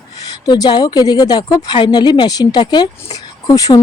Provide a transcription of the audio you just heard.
তো যাই হোক, এদিকে দেখো ফাইনালি মেশিনটাকে খুব সুন্দর।